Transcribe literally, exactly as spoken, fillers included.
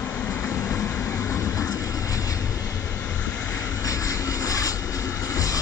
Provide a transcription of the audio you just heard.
(no speech)